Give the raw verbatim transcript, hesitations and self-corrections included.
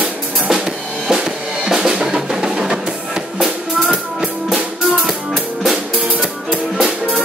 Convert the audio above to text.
(no speech)